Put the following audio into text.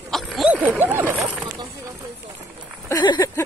あ、もうここなの？私がそうそう。